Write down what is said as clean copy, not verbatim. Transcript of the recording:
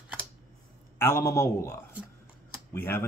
Alomomola. We have